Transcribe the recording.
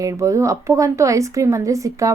ಹೇಳ್ಬೋದು. ಅಪ್ಪುಗಂತೂ ice cream ಅಂದರೆ ಸಿಕ್ಕಾ.